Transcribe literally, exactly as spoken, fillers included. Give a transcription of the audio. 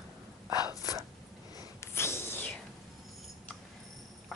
Of the.